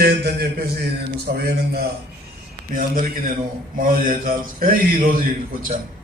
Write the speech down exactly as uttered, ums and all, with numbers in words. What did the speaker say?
చేయొద్దని చెప్పేసి నేను సవినయంగా మీ అందరికీ నేను మనవి చేయడానికే ఈ రోజు ఇక్కడికి వచ్చాను.